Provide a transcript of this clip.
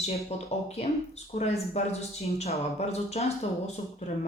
Pod okiem skóra jest bardzo ścieńczała. Bardzo często u osób, które